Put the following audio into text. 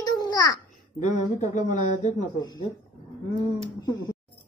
दूंगा। देख, मैं भी टकला बनाया, देख ना तो, देख।